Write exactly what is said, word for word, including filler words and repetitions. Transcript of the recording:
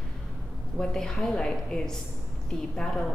What they highlight is the battle.